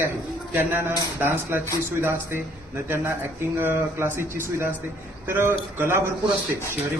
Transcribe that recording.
आहे त्यांना ना डान्स क्लासची सुविधा असते ना त्यांना ॲक्टिंग क्लासेसची सुविधा असते. तर कला भरपूर असते शहरी.